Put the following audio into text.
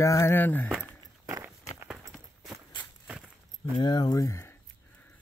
Shining. Yeah, we.